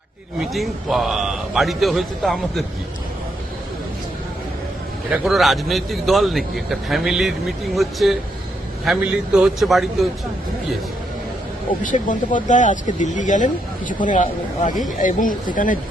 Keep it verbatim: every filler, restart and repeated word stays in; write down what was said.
Meeting বাড়িতে হয়েছে তো আমাদের কি? এটা কোনো রাজনৈতিক দল নাকি? একটা ফ্যামিলির মিটিং হচ্ছে, ফ্যামিলি তো হচ্ছে, বাড়িতে হচ্ছে, কি আছে? অভিষেক বন্দ্যোপাধ্যায় আজকে দিল্লি গেলেন কিছুক্ষণের আগে এবং সেখানে।